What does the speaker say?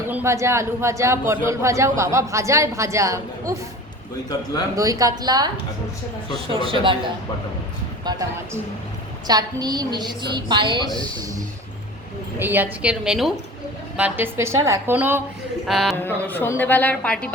বেগুন ভাজা, আলু ভাজা, পটল ভাজা, ও বাবা ভাজায় ভাজা, উফ। দই কাতলা, দই কাতলা, সর্ষে বাটা, বাটা মাছ, বাটা মাছ, চাটনি, মিষ্টি, পায়েস। এই আজকের menu, birthday special. এখনও সন্ধেবেলার পার্টি।